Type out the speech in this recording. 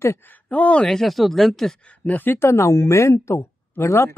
No, esos sus lentes necesitan aumento, ¿verdad?